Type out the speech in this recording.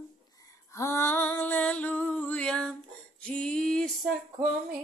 Hallelujah, Jesus coming.